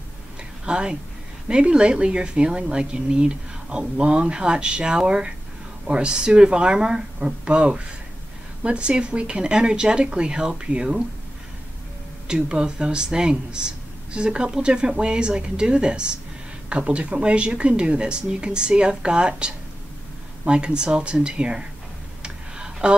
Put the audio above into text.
Hi. Maybe lately you're feeling like you need a long hot shower or a suit of armor or both. Let's see if we can energetically help you do both those things. There's a couple different ways I can do this. A couple different ways you can do this. And you can see I've got my consultant here.